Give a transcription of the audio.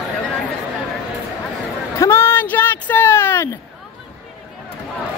Come on, Jackson!